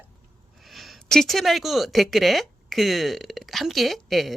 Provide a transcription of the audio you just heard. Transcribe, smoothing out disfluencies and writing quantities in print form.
지체 말고 댓글에 함께.